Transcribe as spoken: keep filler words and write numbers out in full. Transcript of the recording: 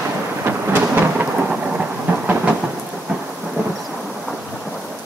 (no speech)